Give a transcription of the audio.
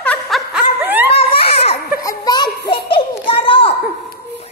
Back sitting करो।